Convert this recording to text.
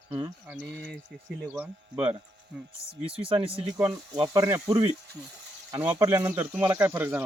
आणि सिलिकॉन. बरं. 20-20 आणि सिलिकॉन वापरण्यापूर्वी आणि वापरल्यानंतर तुम्हाला काय फरक जाणवला?